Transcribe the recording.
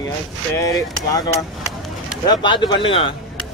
சரி பார்க்கலாம், ஏதாவது பார்த்து பண்ணுங்க.